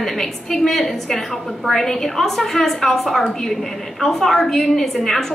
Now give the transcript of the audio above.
That makes pigment and it's going to help with brightening. It also has alpha-arbutin in it. Alpha-arbutin is a natural